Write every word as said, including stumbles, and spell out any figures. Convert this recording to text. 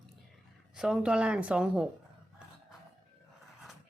สองตัวล่างสองหก